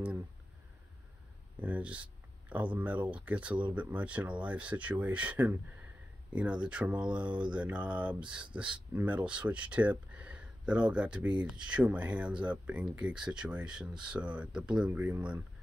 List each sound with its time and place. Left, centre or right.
1.6 s speech: centre
14.9 s speech: right